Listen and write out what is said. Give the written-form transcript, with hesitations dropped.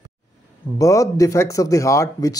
Birth defects of the heart which